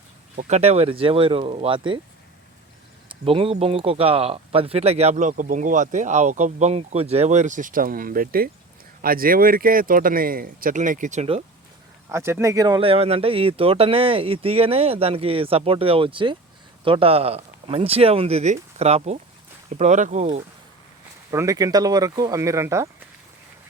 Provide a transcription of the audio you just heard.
ఒక్కటే వైరు, జే వైరు వాతి బొంగుకు బొంగుకు ఒక 10 ఫీట్ల గ్యాప్లో ఒక బొంగు వాతి, ఆ ఒక బొంగుకు జే వైరు సిస్టమ్ పెట్టి ఆ జే వైరుకే తోటని చెట్లని ఎక్కించిండు. ఆ చెట్టుని ఎక్కించడం వల్ల ఏమైందంటే ఈ తోటనే, ఈ తీగనే దానికి సపోర్ట్గా వచ్చి తోట మంచిగా ఉంది. ఇది క్రాపు ఇప్పటివరకు 2 క్వింటల వరకు అమ్మిరంట.